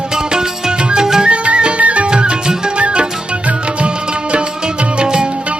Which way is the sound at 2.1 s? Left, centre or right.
Right.